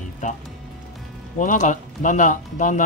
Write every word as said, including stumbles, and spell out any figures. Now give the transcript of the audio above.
た。もうなんか、だんだん、だんだん。